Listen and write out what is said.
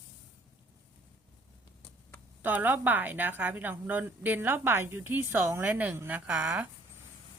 ต่อรอบบ่ายนะคะ พี่น้องเด่นรอบบ่ายอยู่ที่2และ1นะคะ